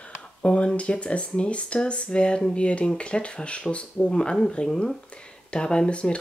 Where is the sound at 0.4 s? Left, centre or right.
Left.